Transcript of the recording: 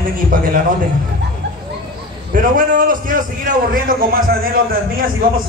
Y para que la anoten. Pero bueno, no los quiero seguir aburriendo con más anécdotas mías y vamos.